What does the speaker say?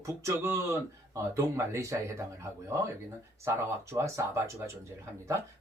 북쪽은 동말레이시아에 해당을 하고요. 여기는 사라왁주와 사바주가 존재를 합니다.